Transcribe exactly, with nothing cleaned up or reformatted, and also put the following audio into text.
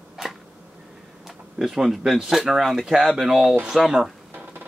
This one's been sitting around the cabin all summer.